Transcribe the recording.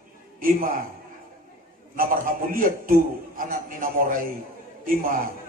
I ma na marhamulian tu anak ni na mora i, i ma.